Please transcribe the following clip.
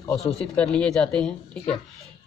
अवशोषित कर लिए जाते हैं, ठीक है।